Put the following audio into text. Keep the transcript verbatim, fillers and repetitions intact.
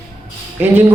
Engine.